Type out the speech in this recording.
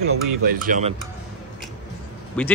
Gonna leave, ladies and gentlemen. We did.